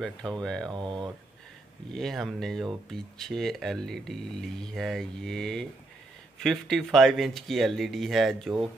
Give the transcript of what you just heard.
बैठा हुआ है। और ये हमने जो पीछे LED ली है, ये 55 इंच की LED है जो।